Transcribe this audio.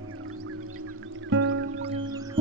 (no speech)